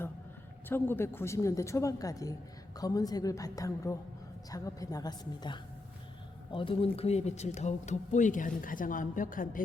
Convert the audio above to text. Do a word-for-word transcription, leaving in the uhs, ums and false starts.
천구백구십 년대 초반까지 검은색을 바탕으로 작업해 나갔습니다. 어둠은 그의 빛을 더욱 돋보이게 하는 가장 완벽한.